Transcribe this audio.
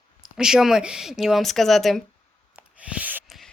Що мені вам сказати?